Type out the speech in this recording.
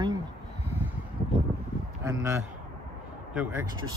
And little extra